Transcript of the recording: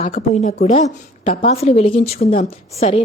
రాకపోయినా కూడా టపాసులు వెలిగించుకుందాం, సరే.